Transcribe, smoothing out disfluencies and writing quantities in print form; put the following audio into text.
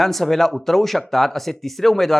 विधानसभेला उतरवू शकतात असे तिसरे उमेदवार.